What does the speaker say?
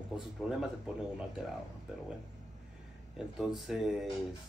Con sus problemas se pone uno alterado, pero bueno. Entonces,